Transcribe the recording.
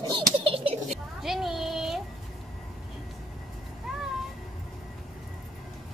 Janine!